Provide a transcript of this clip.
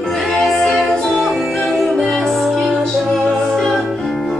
Де зима та не скінчиться.